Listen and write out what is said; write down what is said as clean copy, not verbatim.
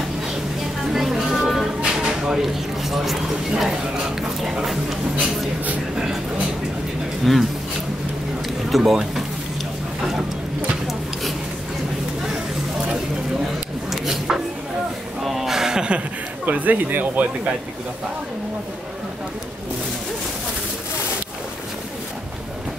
Muito bom, hein? これぜひね、覚えて帰ってください。